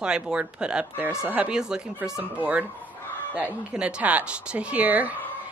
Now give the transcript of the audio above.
Plyboard put up there. So hubby is looking for some board that he can attach to here.